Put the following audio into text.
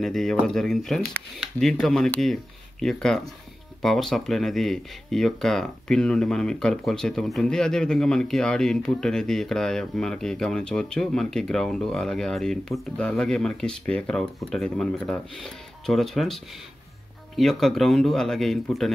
అనేది ఇవ్వడం జరిగింది ఫ్రెండ్స్. దీంట్లో మనకి ఈ యొక్క పవర్ సప్లై అనేది ఈ యొక్క పిన్ నుండి మనం కలుపుకోవాల్సి అయితే ఉంటుంది. అదేవిధంగా మనకి ఆడియో ఇన్పుట్ అనేది ఇక్కడ మనకి గమనించవచ్చు. మనకి గ్రౌండ్, అలాగే ఆడియో ఇన్పుట్, అలాగే మనకి స్పీకర్ అవుట్పుట్ అనేది మనం ఇక్కడ చూడవచ్చు ఫ్రెండ్స్. ఈ యొక్క గ్రౌండ్ అలాగే ఇన్పుట్ అనేది.